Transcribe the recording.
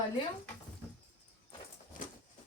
Далі.